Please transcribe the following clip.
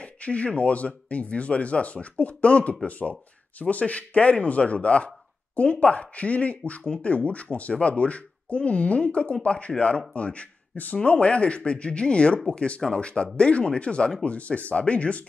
Vertiginosa em visualizações. Portanto, pessoal, se vocês querem nos ajudar, compartilhem os conteúdos conservadores como nunca compartilharam antes. Isso não é a respeito de dinheiro, porque esse canal está desmonetizado, inclusive vocês sabem disso.